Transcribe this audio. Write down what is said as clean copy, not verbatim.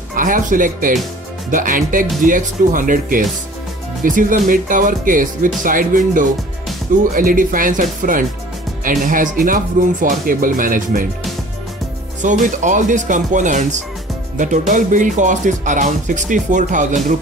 I have selected the Antec GX200 case. This is a mid-tower case with side window, two LED fans at front and has enough room for cable management. So with all these components, the total build cost is around 64,000.